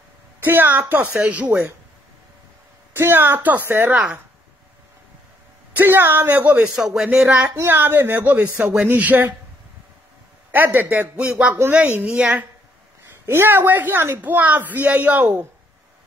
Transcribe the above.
Te iran tọ sẹ yuẹ, te iran tọ sẹ ra, te iran mwẹ igho vbe sẹ wẹ ne erha, iran vbe mwẹ igho vbe sẹ wẹ ne iye. Ẹdẹdẹ gui, wa gu mwẹ rinmwian. Iran wẹ eghian ni bun a viẹ yọ o.